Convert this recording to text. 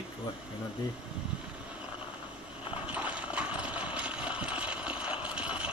Wi, ena de.